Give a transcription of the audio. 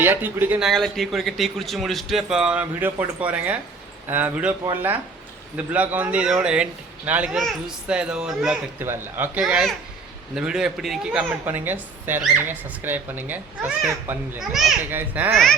ஏன் டீ குடிக்க? நாங்களே டீ குடிக்க, டீ குடிச்சு முடிச்சுட்டு இப்போ வீடியோ போட்டு போகிறேங்க. வீடியோ போடல. இந்த பிளாக் வந்து இதோட எண்ட். நாளைக்கு ஒரு புதுசாக ஏதோ ஒரு பிளாக் எடுத்து வரல. ஓகே காய்ஸ், இந்த வீடியோ எப்படி இருக்கு கமெண்ட் பண்ணுங்கள், ஷேர் பண்ணுங்கள், சப்ஸ்கிரைப் பண்ணுங்கள். சப்ஸ்கிரைப் பண்ணலைங்க. Okay guys.